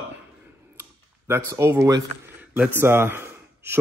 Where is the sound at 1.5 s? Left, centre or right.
Centre.